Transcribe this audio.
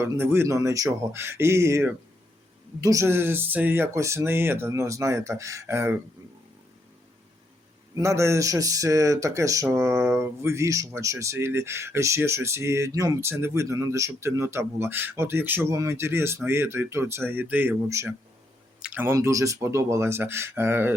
Не видно нічого. І дуже це якось не є, ну, знаєте, надо щось таке, що вивішувати щось або ще щось. І днем це не видно, треба, щоб темнота була. От якщо вам інтересно, і то ця ідея вообще вам дуже сподобалася.